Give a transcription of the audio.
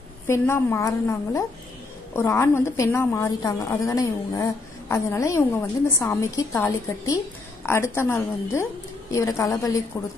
பெண்ணாக மாறினாங்கள, ஒரு ஆண் வந்து பெண்ணாக மாறிட்டாங்க, அதுதானே இவங்க. அதனால இவங்க வந்து இந்த சாமிக்கு தாலி கட்டி அடுத்த நாள் வந்து இவரை களபலி கொடுத்து.